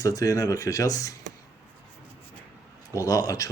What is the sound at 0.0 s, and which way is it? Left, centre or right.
Speech, left.